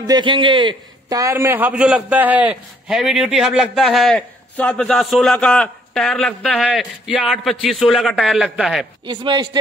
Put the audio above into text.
देखेंगे टायर में हब जो लगता है, heavy duty hub लगता है, 750/16 का टायर लगता है या 825/16 का टायर लगता है। इसमें।